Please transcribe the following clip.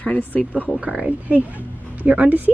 Trying to sleep the whole car ride. Hey, you're on to see.